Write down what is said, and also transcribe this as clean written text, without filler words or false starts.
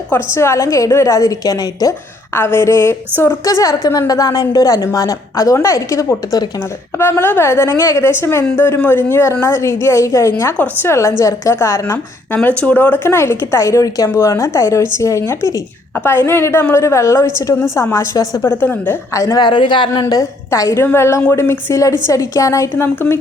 കുറച്ച് കാലം കേട് വരാതിരിക്കാനായിട്ട് അവർ സുർക്ക ചേർക്കുന്നുണ്ടെന്നാണ് എന്റെ ഒരു അനുമാനം. അതുകൊണ്ടായിരിക്കും ഇത് പൊട്ടിത്തെറിക്കണത്. അപ്പോൾ നമ്മൾ വഴുതനങ്ങ ഏകദേശം എന്തൊരു മൊരിഞ്ഞ് വരണ രീതിയായി കഴിഞ്ഞാൽ കുറച്ച് വെള്ളം ചേർക്കുക. കാരണം നമ്മൾ ചൂടോടുക്കണ അതിലേക്ക് തൈര് ഒഴിക്കാൻ പോവാണ്. തൈര് ഒഴിച്ച് കഴിഞ്ഞാൽ പിരി. അപ്പോൾ അതിന് വേണ്ടിയിട്ട് നമ്മളൊരു വെള്ളം ഒഴിച്ചിട്ടൊന്ന് സമാശ്വാസപ്പെടുത്തുന്നുണ്ട്. അതിന് വേറൊരു കാരണമുണ്ട്. തൈരും വെള്ളവും കൂടി മിക്സിയിൽ അടിച്ചടിക്കാനായിട്ട് നമുക്ക്.